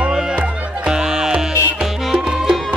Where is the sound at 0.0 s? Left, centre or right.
Centre.